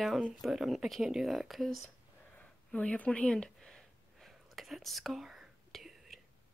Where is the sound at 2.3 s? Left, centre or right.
Centre.